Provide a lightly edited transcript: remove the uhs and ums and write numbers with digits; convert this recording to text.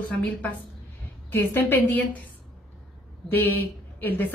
Uxamilpas que estén pendientes de el